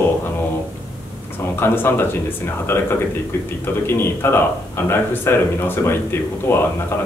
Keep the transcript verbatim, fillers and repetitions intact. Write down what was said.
あのその患者さんたちにですね、働きかけていくっていった時に、ただライフスタイルを見直せばいいっていうことはなかなか。